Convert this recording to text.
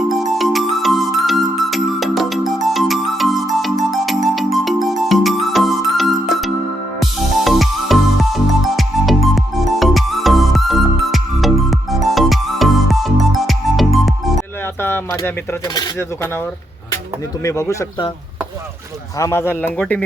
आलेलो आहे आता माझ्या मित्राच्या मच्छीच्या दुकानावर आणि तुम्ही बघू शकता, हा माझा लंगोटी.